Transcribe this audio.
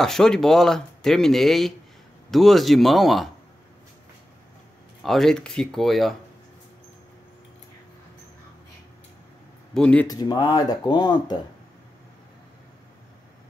Show de bola, terminei. Duas de mão, ó. Olha o jeito que ficou aí, ó. Bonito demais da conta.